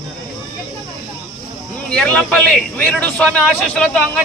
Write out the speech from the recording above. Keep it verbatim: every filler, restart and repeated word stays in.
ఎర్లంపల్లి వీరుడు స్వామి ఆశీస్సులతో అంగ.